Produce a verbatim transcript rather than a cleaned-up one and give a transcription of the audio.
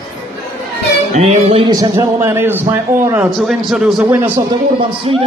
And ladies and gentlemen, it is my honor to introduce the winners of the Urban Street.